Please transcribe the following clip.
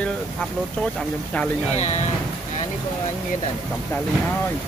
Upload ចូលចាំខ្ញុំផ្ញើ link ឲ្យ អានេះបងអញមានតែ ចាំផ្ញើ link ឲ្យ។